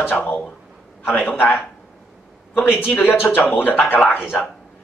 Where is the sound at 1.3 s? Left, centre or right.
Left.